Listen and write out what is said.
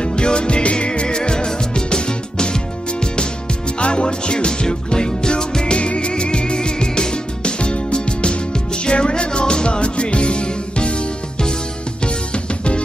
You're near, I want you to cling to me, sharing in all my dreams.